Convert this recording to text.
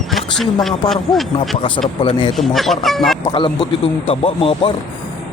Paksiw, mga par. Oh, napakasarap pala nito, mga par. At napakalambot itong taba, mga par.